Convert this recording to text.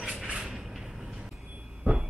(no speech)